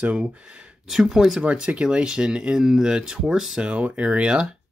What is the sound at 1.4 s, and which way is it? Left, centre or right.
Speech, centre.